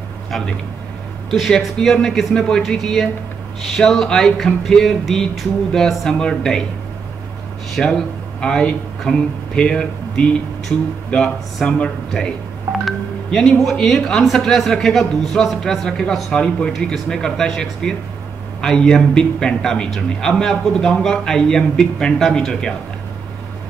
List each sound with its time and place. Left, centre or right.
1.8 s a man's voice: centre
7.7 s a man's voice: centre